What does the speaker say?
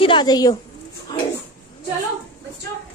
आ जाइयो। चलो बच्चों।